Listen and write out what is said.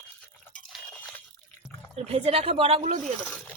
ভেজে রাখা বড়াগুলো দিয়ে দেবো।